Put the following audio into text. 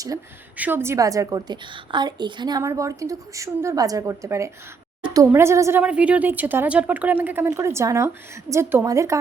সবজি বাজার করতে। আর এখানে আমার বর কিন্তু খুব সুন্দর বাজার করতে পারে। তোমরা যারা যারা আমার ভিডিও দেখছো তারা ঝটপট করে আমাকে কমেন্ট করে জানাও যে তোমাদের।